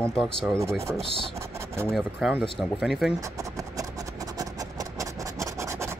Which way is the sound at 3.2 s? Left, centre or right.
Centre.